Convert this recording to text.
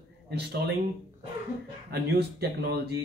Installing a new technology.